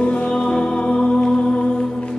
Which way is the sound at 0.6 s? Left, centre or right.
Left.